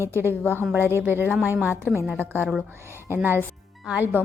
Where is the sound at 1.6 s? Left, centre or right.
Right.